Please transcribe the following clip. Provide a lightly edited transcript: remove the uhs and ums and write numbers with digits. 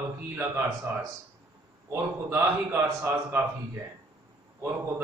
वकील कारसाज, और खुदा ही कारसाज काफ़ी है। और खुदा।